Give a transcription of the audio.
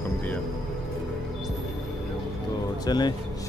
दिया। तो चलें।